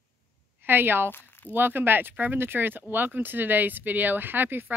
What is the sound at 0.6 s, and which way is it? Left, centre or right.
A woman's voice, right.